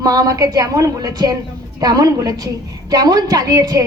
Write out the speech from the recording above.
মা আমাকে যেমন বলেছেন তেমন বলেছি, যেমন চালিয়েছে।